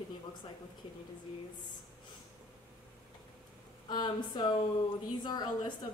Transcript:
Kidney looks like with kidney disease. So these are a list of